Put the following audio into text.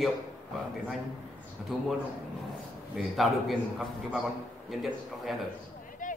Và tiến hành thu mua để tạo điều kiện khắc phục cho bà con nhân dân trong thời gian tới.